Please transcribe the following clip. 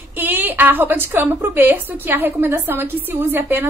E a roupa de cama pro berço, que a recomendação é que se use apenas